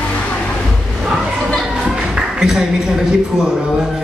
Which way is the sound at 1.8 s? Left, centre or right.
Centre.